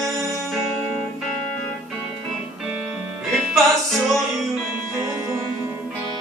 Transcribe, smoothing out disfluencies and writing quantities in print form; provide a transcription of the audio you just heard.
If I saw you in heaven.